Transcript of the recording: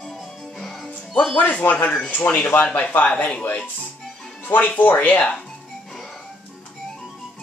What is 120 divided by 5 anyway? It's 24, yeah.